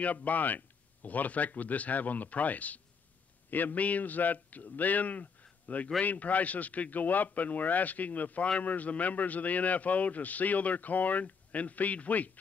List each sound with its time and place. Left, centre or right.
0.0 s a man's voice: left